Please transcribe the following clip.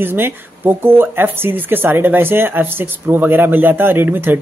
में Poco F series के सारे डिवाइस है, F6 Pro वगैरह मिल जाता है, Redmi